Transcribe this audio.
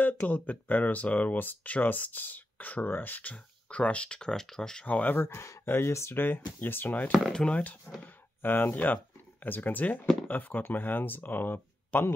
Little bit better, so it was just crushed. However, yesternight, tonight, and yeah, as you can see, I've got my hands on a bundle.